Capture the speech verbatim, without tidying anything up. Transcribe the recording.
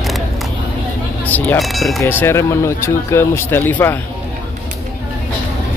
Siap bergeser menuju ke Musdalifah.